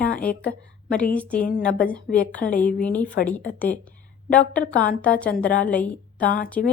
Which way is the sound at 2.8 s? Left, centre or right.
Centre.